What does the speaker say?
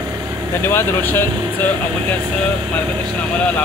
धन्यवाद रोशन, तुमचं अमूल्य असं मार्गदर्शन आम्हाला.